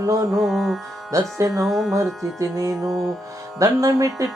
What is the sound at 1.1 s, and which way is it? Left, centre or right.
Music, right.